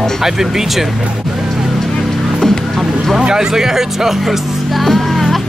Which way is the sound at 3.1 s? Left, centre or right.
Centre.